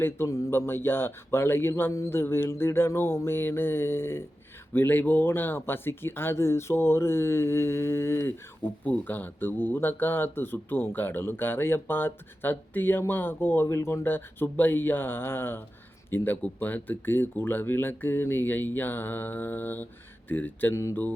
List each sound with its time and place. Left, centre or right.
0.5 s speech: left
8.6 s speech: left